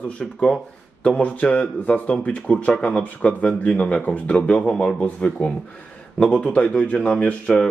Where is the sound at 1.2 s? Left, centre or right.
Centre.